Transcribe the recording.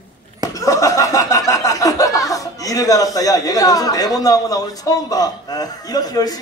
이를 갈았다. 야, 얘가 연속 4번 나오고 나 오늘 처음 봐. 이렇게 열심히.